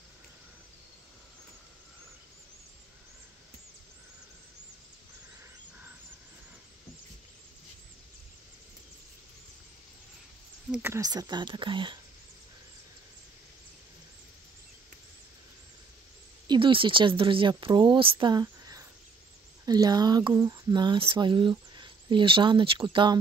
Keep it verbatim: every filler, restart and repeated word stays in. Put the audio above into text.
Красота такая. Иду сейчас, друзья, просто лягу на свою лежаночку там.